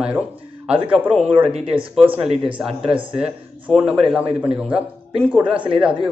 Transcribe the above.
ஆயிரும். அதுக்கப்புறம் உங்களோட details, personal details, address, phone number எல்லாமே இது பண்ணிக்கோங்க. பின்கோடுலாம் சில இது அதுவே.